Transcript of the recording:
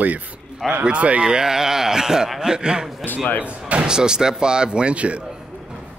Leave. All right. We'd say, yeah. I like that one. Life. So step 5, winch it.